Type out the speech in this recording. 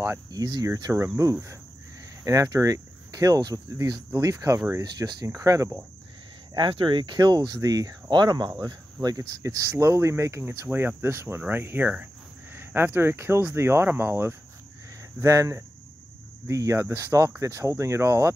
Lot easier to remove. And after it kills with these, the leaf cover is just incredible. After it kills the autumn olive, like it's slowly making its way up this one right here. After it kills the autumn olive, then the stalk that's holding it all up